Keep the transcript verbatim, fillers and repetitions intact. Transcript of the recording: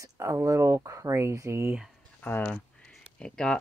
A little crazy. Uh, it got